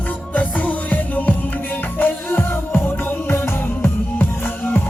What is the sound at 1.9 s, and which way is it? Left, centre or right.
Music, left.